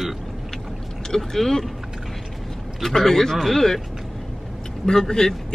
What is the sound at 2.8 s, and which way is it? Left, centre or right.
Speech, centre.